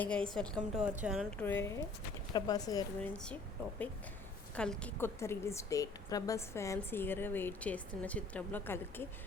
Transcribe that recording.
Guys, welcome to our channel. Today Prabhas గారి గురించి topic కల్కి కొత్త release date. Prabhas fans ఈగర్గా wait చేస్తున్న చిత్రంలో కల్కి.